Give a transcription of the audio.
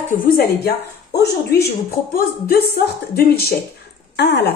Que vous allez bien. Aujourd'hui, je vous propose deux sortes de milkshakes. Un à la